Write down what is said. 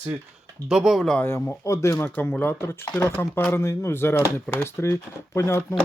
Добавляємо один акумулятор 4 амперний, ну і зарядний пристрій, понятно.